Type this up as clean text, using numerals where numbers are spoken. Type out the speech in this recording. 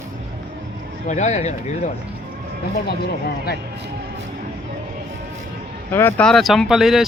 હવે તારા ચંપલ એ.